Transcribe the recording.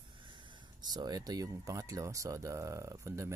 So, ito yung pangatlo. So, the fundamental.